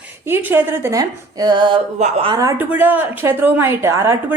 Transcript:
ഈ ക്ഷേത്രത്തിന് ആറാട്ടുപുഴ ക്ഷേത്രവുമായിട്ട്, ആറാട്ടുപുഴ